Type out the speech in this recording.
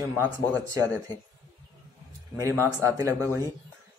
Marks बहुत अच्छे आते थे। मेरे मार्क्स आते लगभग वही।